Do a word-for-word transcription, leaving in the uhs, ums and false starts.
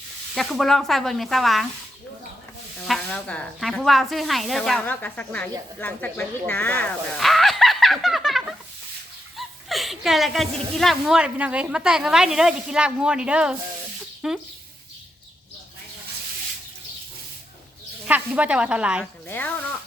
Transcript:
จะคือบ่ลองใส่เบิ่งในสว่าง สว่างเราก็ ให้ผู้บ่าวซื้อให้เด้อเจ้า สว่างเราก็สักหนาหลังสักหลังวิทย์นะเราก็ แกแล้วก็สิกินลาบงัวเลยพี่น้องเอ้ยมาแต่งกันไว้นี่เด้อจะกินลาบงัวนี่เด้อหึคักอยู่บ่เจ้าว่าเท่าไหร่ กันแล้วเนาะ